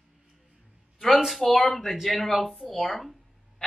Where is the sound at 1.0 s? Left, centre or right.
Centre.